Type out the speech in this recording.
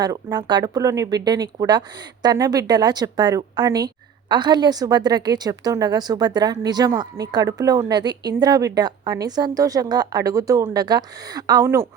నా కడుపులోని బిడ్డని కూడా తన బిడ్డలా చెప్పారు అని అహల్య సుభద్రకి చెప్తుండగా, సుభద్ర నిజమా, నీ కడుపులో ఉన్నది ఇంద్ర బిడ్డ అని సంతోషంగా అడుగుతూ ఉండగా, అవును.